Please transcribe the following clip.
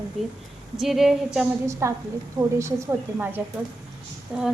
जिरे ह्याच्यामध्येच टाकले, थोडेसेच होते माझ्याकडं. तर.